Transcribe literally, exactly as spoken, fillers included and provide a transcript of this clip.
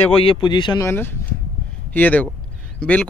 देखो ये पोजीशन मैंने, ये देखो बिल्कुल।